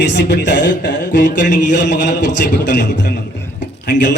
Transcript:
ಮೀಸಿ ಬಿಟ್ಟ, ಕುಲಕರ್ಣಿ ಏಳ ಮಗನ ಕುರ್ಚಿ ಬಿಟ್ಟನಂತ. ಹಂಗೆಲ್ಲ.